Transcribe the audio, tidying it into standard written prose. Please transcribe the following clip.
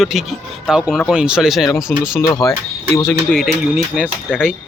ঠিকই, তাও কোনো না কোনো ইনস্টলেশন এরকম সুন্দর সুন্দর হয়। এই বছর কিন্তু এটাই ইউনিকনেস দেখাই।